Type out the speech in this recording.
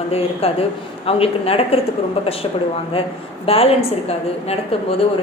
வந்து இருக்காது. அவங்களுக்கு நடக்கிறதுக்கு ரொம்ப கஷ்டப்படுவாங்க, பேலன்ஸ் இருக்காது. நடக்கும்போது ஒரு